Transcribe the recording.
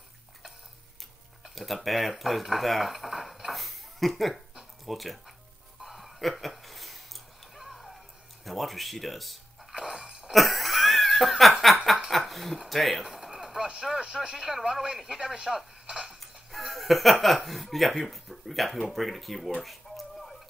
That's a bad place to die. Told you. Now watch what she does. Damn. Bro, sure, she's gonna run away and hit every shot. We got people breaking the keyboards.